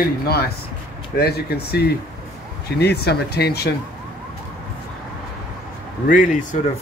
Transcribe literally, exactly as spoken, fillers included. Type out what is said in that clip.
Really nice. But as you can see, she needs some attention. Really sort of.